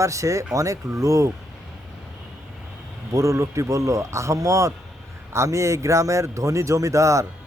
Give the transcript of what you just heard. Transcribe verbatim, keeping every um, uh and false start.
সে অনেক লোক। বুড়ো লোকটি বলল, আহমদ, আমি এই গ্রামের ধনী জমিদার।